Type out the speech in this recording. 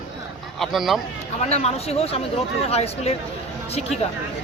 আপনার নাম? আমার নাম মানসী ঘোষ, আমি দৌলতনগর হাই স্কুলের শিক্ষিকা।